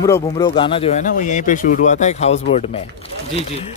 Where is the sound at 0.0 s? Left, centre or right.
Centre.